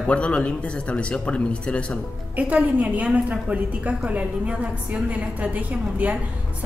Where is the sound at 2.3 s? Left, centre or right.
Right.